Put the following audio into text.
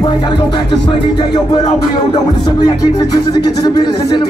I ain't gotta go back to slanging, yeah, yo, but I will. Though with the assembly, I keep the intentions to get to the business and then.